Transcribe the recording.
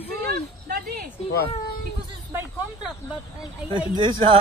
Daddy, What? Because it's by contract, but I This.